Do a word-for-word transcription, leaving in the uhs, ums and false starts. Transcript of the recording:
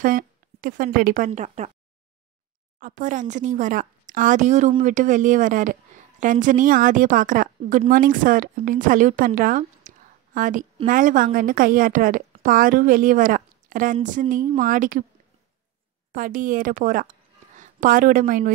Tiffin ready பண்ணுறா. அப்போ ரஞ்சினி வரா. ஆதியும் ரூம் விட்டு வெளியே வராரு. ரஞ்சினி ஆதியை பார்க்குறா. Good morning sir அப்படின்னு சல்யூட் பண்ணுறா. ஆதி மேலே வாங்கன்னு கையாட்டுறாரு. பாரு வெளியே வரா. ரஞ்சினி மாடிக்கு படி ஏற போகிறா. பாருவோட மைண்ட்.